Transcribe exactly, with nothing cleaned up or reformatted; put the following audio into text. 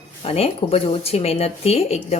અને ખૂબ જ ઓછી મહેનતથી એકદમ.